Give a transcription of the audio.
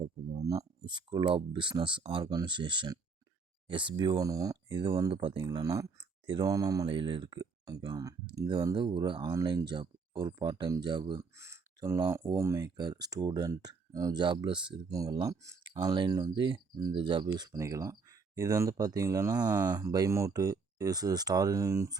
பார்க்க போனோம்னா school of business organisation எஸ்பிஓன்னு. இது வந்து பார்த்திங்கன்னா திருவண்ணாமலையில் இருக்குது, ஓகேவா? இது வந்து ஒரு ஆன்லைன் ஜாப், ஒரு part time job சொல்லலாம். Home maker, student, jobless இருக்கவங்கெல்லாம் online வந்து இந்த ஜாப் யூஸ் பண்ணிக்கலாம். இது வந்து பார்த்திங்கன்னா பைமோட்டு ஸ்டார்.